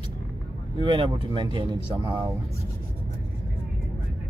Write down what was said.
We weren't able to maintain it somehow.